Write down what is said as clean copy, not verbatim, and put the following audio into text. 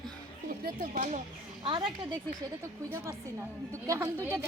এটা তো ভালো। আর একটা দেখছি, সেটা তো খুঁজে পাচ্ছি না, কিন্তু কান দুইটা।